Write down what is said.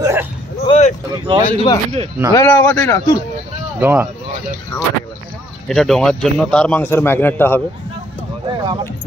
না, ডোঙা, এটা ডোঙার জন্য তার মাংসের ম্যাগনেটটা হবে।